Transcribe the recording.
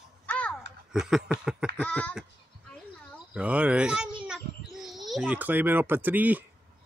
Oh. I don't know. Alright. Climbing up a tree. Are you climbing up a tree?